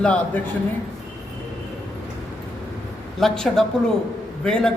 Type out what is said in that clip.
జిల్లా అధ్యక్షుడిని. 1,00,000 డప్పులు వేల.